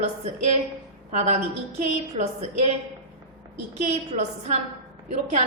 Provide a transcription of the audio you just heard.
플러스 1, 바닥이 2k 플러스 1, 2k 플러스 3 이렇게.